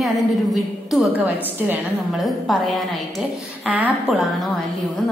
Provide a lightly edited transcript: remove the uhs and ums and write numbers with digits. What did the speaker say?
അതിന്റെ ഒരു വിട്ടും ഒക്കെ വെച്ചിട്ട് വേണം നമ്മൾ പറയാനായിട്ട് ആപ്പിൾ ആണോ അല്ലയോ എന്ന്.